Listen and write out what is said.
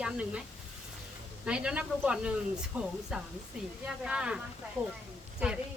อันหนึ่งไหม ไหนเดี๋ยวนับดูก่อนหนึ่งสองสามสี่ห้าหกเจ็ด